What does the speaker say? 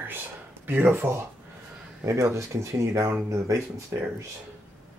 Beautiful. Maybe I'll just continue down into the basement stairs.